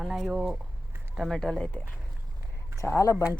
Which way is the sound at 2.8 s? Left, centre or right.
Left.